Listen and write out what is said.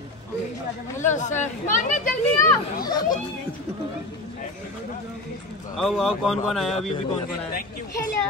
Hello sir. मानना जल्दी आओ। आओ आओ, कौन कौन आया अभी? अभी कौन कौन आया? हेलो।